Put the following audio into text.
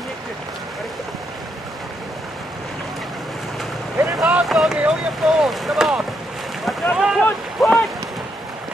Hit him hard, Doggy, all your force, come on. Push, push!